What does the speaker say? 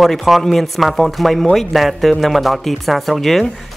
Report មាន smartphone ថ្មីមួយដែលទើបនឹងមកដល់ទីផ្សារស្រុកយើង។